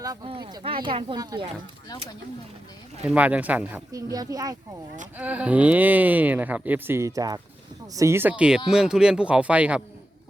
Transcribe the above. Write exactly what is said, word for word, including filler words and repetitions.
พระอาจารย์พลเขียน เห็นว่าจังสั่นครับ สิ่งเดียวที่ไอ้ายขอ นี่นะครับ FC จากศรีสะเกษเมืองทุเรียนภูเขาไฟครับ